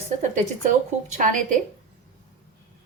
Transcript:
तर त्याची चव खूप छान येते.